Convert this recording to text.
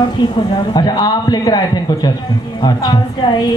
ठीक हो जाओ। अच्छा, आप लेकर आए थे इनको चर्च में? अच्छा। पास आए।